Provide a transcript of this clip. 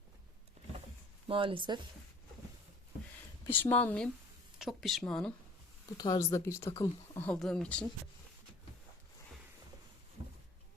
Maalesef. Pişman mıyım? Çok pişmanım. Bu tarzda bir takım aldığım için.